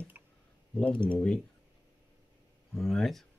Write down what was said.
Love the movie. All right.